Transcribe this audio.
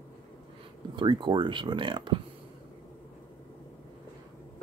3/4 of an amp.